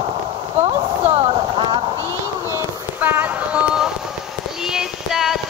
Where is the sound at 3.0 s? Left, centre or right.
Right.